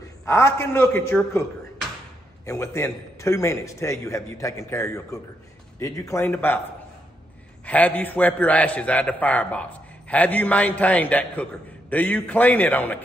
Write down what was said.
I can look at your cooker and within 2 minutes tell you, have you taken care of your cooker? Did you clean the baffle? Have you swept your ashes out of the firebox? Have you maintained that cooker? Do you clean it on occasion?